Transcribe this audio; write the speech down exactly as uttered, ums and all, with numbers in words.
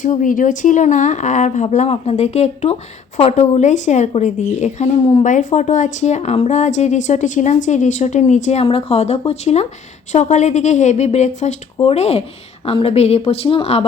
কিছু ভিডিও ছিল না, আর ভাবলাম আপনাদেরকে একটু ফটোগুলোই শেয়ার করে দিই। এখানে মুম্বাইয়ের ফটো আছে। আমরা যে রিসর্টে ছিলাম সেই রিসর্টের নিচে আমরা খাওয়া দাওয়া করছিলাম। সকালের দিকে হেভি ব্রেকফাস্ট করে আমরা বেরিয়ে পড়ছিলাম আবার।